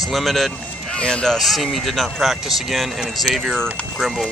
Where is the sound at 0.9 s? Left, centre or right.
Left.